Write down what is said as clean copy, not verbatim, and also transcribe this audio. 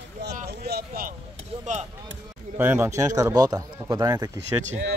Powiem wam, ciężka robota, układanie takich sieci.